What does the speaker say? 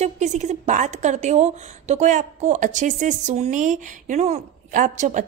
जब किसी से बात करते हो तो कोई आपको अच्छे से सुने, आप जब।